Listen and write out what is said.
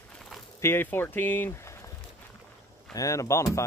PA-14 and a Bonafide.